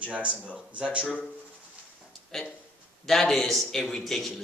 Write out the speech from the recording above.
Jacksonville. Is that true? That is a ridiculous.